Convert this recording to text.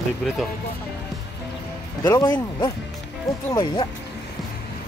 Libre to. Dalawahin mo na. Huwag kang mahiya.